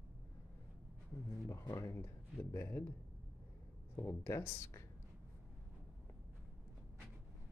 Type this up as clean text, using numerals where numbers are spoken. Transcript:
And then behind the bed, a little desk.